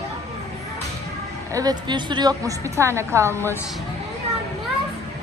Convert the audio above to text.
Evet, bir sürü yokmuş. Bir tane kalmış.